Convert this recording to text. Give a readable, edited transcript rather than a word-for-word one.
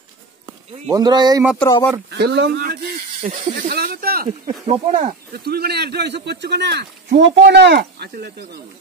বন্ধুরা এই মাত্র আবার ফেললাম। চোপো না তুমি, মানে ওইসব করছো কেন? চোপো না। আসলে তো।